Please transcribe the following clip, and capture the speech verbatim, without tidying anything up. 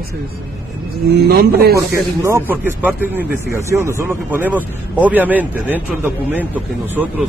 Nombres. No porque, no, porque es parte de una investigación. Nosotros lo que ponemos, obviamente, dentro del documento que nosotros